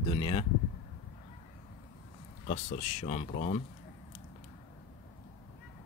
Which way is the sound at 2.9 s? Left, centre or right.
Left.